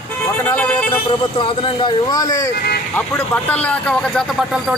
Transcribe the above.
ఒక నెల వేతనం ప్రభుత్వం అదనంగా ఇవ్వాలి. అప్పుడు బట్టలు లేక ఒక జత బట్టలతో.